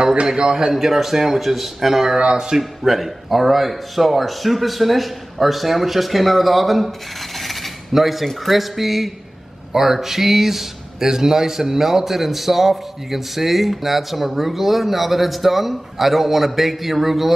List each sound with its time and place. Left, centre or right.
0.0 s a sound: right
0.4 s a man's voice: right
0.7 s a man's voice: centre
2.1 s a man's voice: right
2.5 s speech: centre
7.3 s cutlery: centre
8.5 s speech: centre